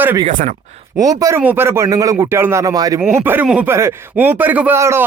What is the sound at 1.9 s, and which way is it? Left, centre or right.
Speech, right.